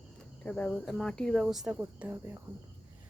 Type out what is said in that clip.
এটার মাটির ব্যবস্থা করতে হবে এখন।